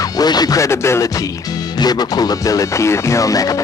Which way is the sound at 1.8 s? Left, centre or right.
Left.